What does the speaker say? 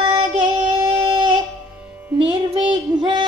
ನಿಮಗೆ. ನಿರ್ವಿಘ್ನ.